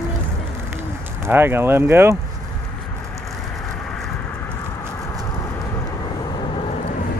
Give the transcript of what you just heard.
All right, gonna let him go.